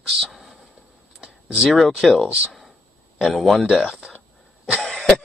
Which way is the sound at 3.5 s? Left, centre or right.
Right.